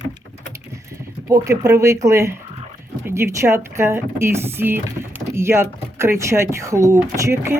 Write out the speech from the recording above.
Поки привикли дівчатка і всі, як кричать хлопчики.